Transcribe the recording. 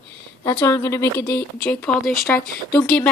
That's why I'm gonna make a Jake Paul diss track. Don't get mad.